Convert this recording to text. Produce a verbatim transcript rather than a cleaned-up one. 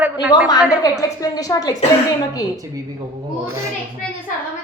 ఇగో మా అందరికి ఎట్లా ఎక్స్ప్లెయిన్ చేసావు అట్లా ఎక్స్ప్లెయిన్ చేయమకి. వచ్చి బీపీకి ఒక్కొక్క కూర్చొని ఎక్స్ప్లెయిన్ చేస్తే అర్థమైంది.